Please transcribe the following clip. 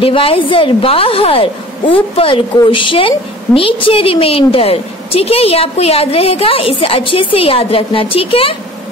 Divisor बाहर, ऊपर quotient, नीचे रिमाइंडर, ठीक है। ये आपको याद रहेगा, इसे अच्छे से याद रखना, ठीक है।